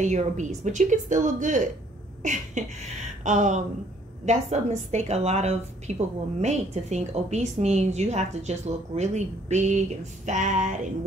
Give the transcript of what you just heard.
You're obese, but you can still look good. That's a mistake a lot of people will make, to think obese means you have to just look really big and fat and